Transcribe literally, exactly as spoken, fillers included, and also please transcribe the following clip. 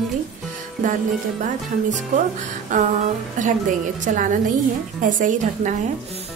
डालने के बाद हम इसको रख देंगे, चलाना नहीं है, ऐसा ही रखना है।